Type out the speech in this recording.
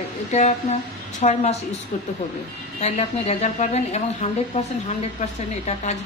এটা আপনার 6 মাস ইউজ করতে হবে, তাইলে আপনি রেজাল্ট পাবেন এবং 100% এটা কাজ।